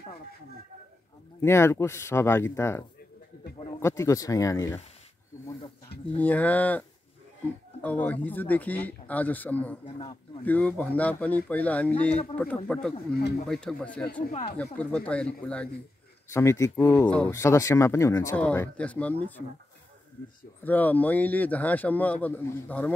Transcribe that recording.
यहाँहरूको सहभागिता कतिको छ यहाँनिर? यहाँ अब हिजोदेखि आजसम्म, त्योभन्दा पनि पहिला हामीले पटक पटक बैठक बसेका छौँ यहाँ पूर्व तयारीको लागि। समितिको सदस्यमा पनि हुनुहुन्छ तपाईँ? त्यसमा पनि छु। र मैले जहाँसम्म अब धर्म।